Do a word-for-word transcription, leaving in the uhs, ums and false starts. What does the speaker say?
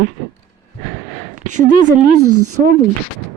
Сюди залізо засовуй.